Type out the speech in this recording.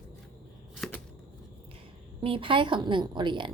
มีไพ่ของหนึ่งเหรียญ